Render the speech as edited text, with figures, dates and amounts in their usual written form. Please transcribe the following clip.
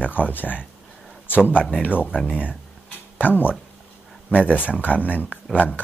จะเข้าใจ สมบัติในโลกอันนี้ ทั้งหมด แม้แต่สังขารในร่างกาย